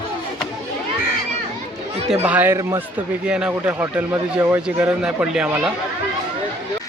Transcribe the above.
इथे बाहेर मस्तपैकी आहे ना, कुठे हॉटेलमध्ये जेवायची गरज नाही पडली आम्हाला.